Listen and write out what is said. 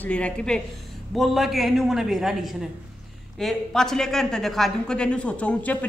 ले रखी बे, बोल के न्यू मन्ने बेरा नहीं इसने। ए पाछले कहन ते दिखा दूं, कदे न्यू सोचो ऊंचे।